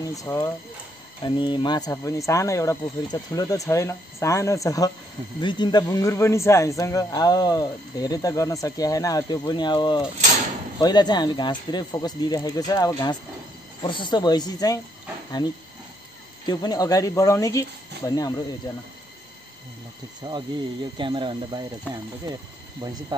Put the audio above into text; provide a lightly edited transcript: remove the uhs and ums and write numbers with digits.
छ अनि माछा पनि सानो एउटा पोखरी छ, ठुलो त छैन, सानो छ, दुई तिनवटा बुङ्गुर पनि छ हामीसँग। अब धेरै त गर्न सकिएको छैन। अब त्यो पनि अब पहिला चाहिँ हामीले घाँसतिरै फोकस दिइराखेको छ। अब घाँस प्रशस्त भएपछि चाहिँ हामी त्यो पनि अगाडि बढाउने कि भन्ने हाम्रो योजना। ल ठिक छ। अघि यो क्यामेराभन्दा बाहिर चाहिँ हाम्रो के भैँसी।